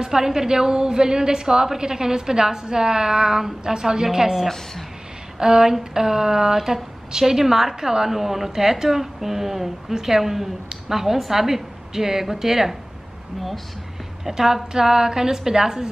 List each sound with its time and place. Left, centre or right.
0.0 s a woman's voice: centre
5.4 s a sound: right
14.2 s a woman's voice: centre